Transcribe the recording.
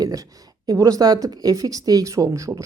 Gelir. Burası da artık fx dx olmuş olur.